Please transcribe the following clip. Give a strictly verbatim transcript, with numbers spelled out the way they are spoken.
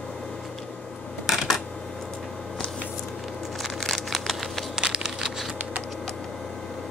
(no speech)